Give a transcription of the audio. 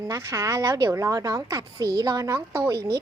นะคะ แล้วเดี๋ยวรอน้องกัดสีรอน้องโตอีกนิด